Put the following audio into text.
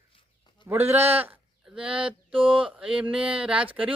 વડોદરા તો એમને રાજ કર્યું.